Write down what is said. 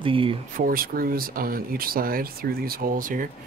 The four screws on each side through these holes here.